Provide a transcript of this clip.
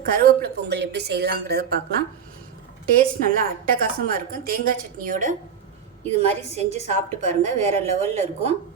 கருவேப்பிலை பொங்கல் எப்படி செய்யலாங்கிறத பார்க்கலாம். டேஸ்ட் நல்லா அட்டகாசமாக இருக்கும். தேங்காய் சட்னியோடு இது மாதிரி செஞ்சு சாப்பிட்டு பாருங்கள், வேறு லெவலில் இருக்கும்.